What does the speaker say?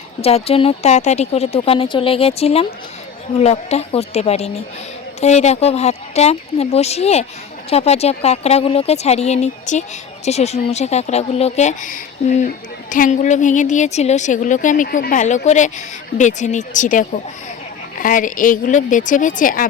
যার জন্য তাড়াতাড়ি করে দোকানে চলে গেছিলাম, ব্লগটা করতে পারিনি। তো এই দেখো ভাতটা বসিয়ে চপাচপ কাঁকড়াগুলোকে ছাড়িয়ে নিচ্ছি। যে শ্বশুরমশাই কাঁকড়াগুলোকে ঠ্যাংগুলো ভেঙে দিয়েছিল সেগুলোকে আমি খুব ভালো করে বেছে নিচ্ছি দেখো। আর এইগুলো বেছে বেছে।